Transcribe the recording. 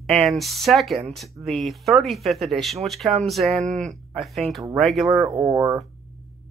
And second, the 35th edition, which comes in, I think, regular or